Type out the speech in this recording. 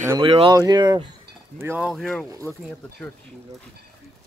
And we are all here. We all here looking at the church.